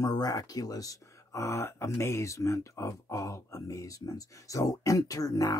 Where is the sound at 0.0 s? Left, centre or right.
Left.